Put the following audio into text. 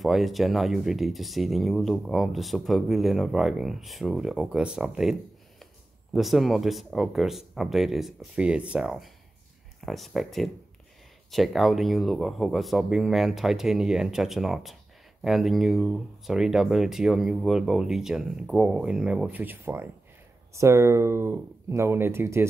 Fire Gen, are you ready to see the new look of the super villain arriving through the August update? The theme of this August update is fear itself. I expect it. Check out the new look of Hulk Absorbing Man, Titania and Juggernaut, and the new, sorry, ability of New World Bowl Legion, Gore in Marvel Future Fight. So no native.